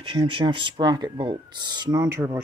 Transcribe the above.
Camshaft sprocket bolts, non-turbo.